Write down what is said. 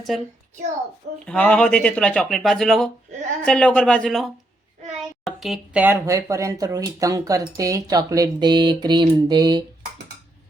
चल. हो, देते तुला चॉकलेट. बाजूला हो, चल लवकर बाजूला हो. केक तयार होईपर्यंत रोही तंग करते, चॉकलेट दे, क्रीम दे.